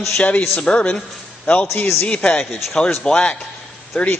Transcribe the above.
Chevy Suburban LTZ package, colors black, 30.